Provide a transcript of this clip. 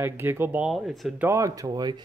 Giggleball. It's a dog toy.